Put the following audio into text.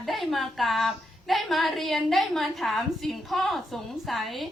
ได้มากราบ ได้มาเรียนได้มาถามสิ่งข้อสงสัย